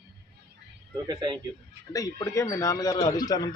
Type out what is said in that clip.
Okay, thank you. అంటే ఇప్పటికే మీ నాన్నగారు అధిష్టానం.